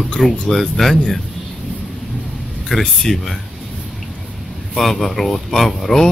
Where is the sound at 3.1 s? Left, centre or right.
Centre.